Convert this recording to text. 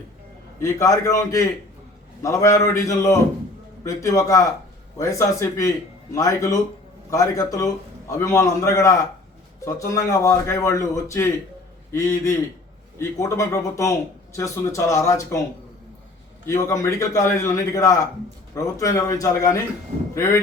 ఈ కార్యక్రమంకి 46వ డివిజన్లో ప్రతి ఒక్క వైఎస్ఆర్సీపీ నాయకులు, కార్యకర్తలు, అభిమానులు అందరూ కూడా స్వచ్ఛందంగా వారికై వాళ్ళు వచ్చి ఈ కూటమి ప్రభుత్వం చేస్తుంది చాలా అరాచకం. ఈ ఒక మెడికల్ కాలేజీలన్నిటి కూడా ప్రభుత్వమే నిర్వహించాలి కానీ ప్రైవేట్.